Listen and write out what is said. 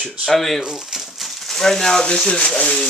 I mean, right now this is, I mean,